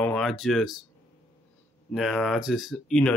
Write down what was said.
I just, you know,